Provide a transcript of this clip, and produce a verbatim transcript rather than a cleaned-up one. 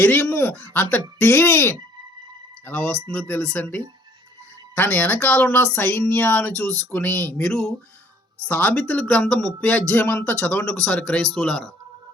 ధైర్యము, అంత టీవీ ఎలా వస్తుందో తెలుసండి? తన వెనకాలన్న సైన్యాన్ని చూసుకుని. మీరు సామెతల గ్రంథం ముప్పై అధ్యాయం అంతా చదవండి ఒకసారి క్రైస్తవులారా.